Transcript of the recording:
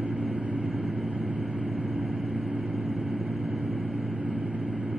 (no speech)